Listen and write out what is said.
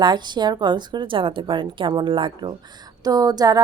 Like, share, comments করে জানাতে পারেন কেমন লাগলো। তো যারা